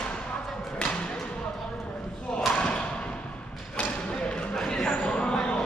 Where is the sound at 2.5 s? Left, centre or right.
Left.